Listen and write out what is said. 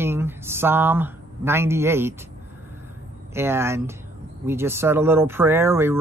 Psalm 98, and we just said a little prayer. We